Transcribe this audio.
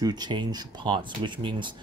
To change parts, which means